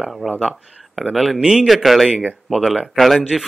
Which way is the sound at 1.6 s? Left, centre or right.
Centre.